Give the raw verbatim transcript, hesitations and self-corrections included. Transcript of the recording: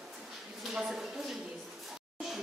Ведь у вас это тоже есть.